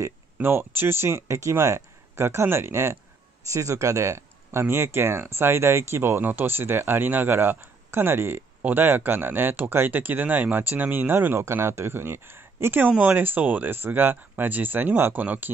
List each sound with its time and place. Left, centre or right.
0.4 s speech: right